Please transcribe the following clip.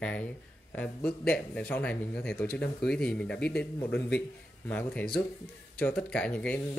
Cái bước đệm để sau này mình có thể tổ chức đám cưới thì mình đã biết đến một đơn vị mà có thể giúp cho tất cả những cái.